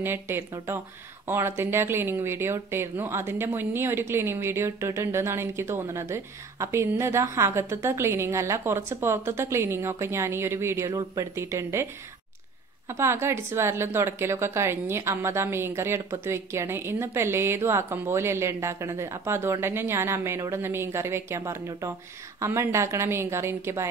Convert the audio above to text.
ഇട്ടായിരുന്നു കേട്ടോ. ഓണത്തിന്റെ ആ ക്ലീനിങ് വീഡിയോ ഇട്ടായിരുന്നു. അതിന്റെ മുന്നേ ഒരു ക്ലീനിങ് വീഡിയോ ഇട്ടിട്ടുണ്ടെന്നാണ് എനിക്ക് തോന്നുന്നത്. അപ്പോൾ ഇന്നിതാ അകത്തത്തെ ക്ലീനിങ് അല്ല, കുറച്ച് പുറത്തത്തെ ക്ലീനിങ് ഒക്കെ ഞാൻ ഈ ഒരു വീഡിയോയിൽ ഉൾപ്പെടുത്തിയിട്ടുണ്ട്. അപ്പോൾ അകം അടിച്ചു വാരലും തുടക്കലും ഒക്കെ കഴിഞ്ഞ് അമ്മ ദാ മീൻകറി അടുപ്പത്ത് വെക്കുകയാണ്. ഇന്നിപ്പോൾ എല്ലേതും ആക്കം പോലെയല്ലേ ഉണ്ടാക്കണത്. അപ്പോൾ അതുകൊണ്ട് തന്നെ ഞാൻ അമ്മേനോട് ഇന്ന് മീൻകറി വെക്കാൻ പറഞ്ഞു കേട്ടോ. അമ്മ ഉണ്ടാക്കണ മീൻകറി എനിക്ക്